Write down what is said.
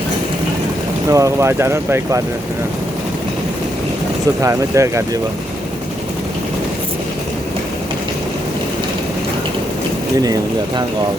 นึกว่าครูบาอาจารย์ท่านไปก่อนนะ สุดท้ายมาเจอกันอยู่บ่ นี่นี่เดี๋ยวทางออก